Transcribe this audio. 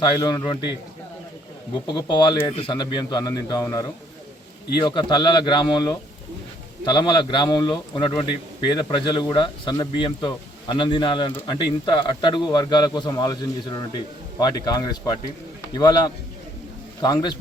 స్థాయిలో ఉన్నటువంటి గొప్ప గొప్ప వాళ్ళు అయితే సన్న బియ్యంతో అన్నం తింటూ ఉన్నారు. ఈ యొక్క తల్లాల గ్రామంలో, తలమల గ్రామంలో ఉన్నటువంటి పేద ప్రజలు కూడా సన్న బియ్యంతో అన్నం తినాలంటారు. అంటే ఇంత అట్టడుగు వర్గాల కోసం ఆలోచన చేసినటువంటి పార్టీ కాంగ్రెస్ పార్టీ. ఇవాళ కాంగ్రెస్.